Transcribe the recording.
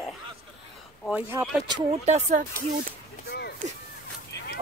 और यहाँ पर छोटा सा क्यूट।